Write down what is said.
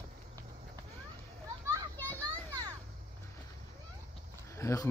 Έχουμε.